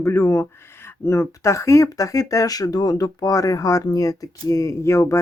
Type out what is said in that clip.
Люблю, ну, птахи теж до пари гарні такі є.